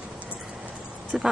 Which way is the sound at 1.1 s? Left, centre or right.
Centre.